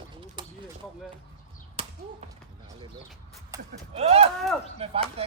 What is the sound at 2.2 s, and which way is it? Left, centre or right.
Speech, centre.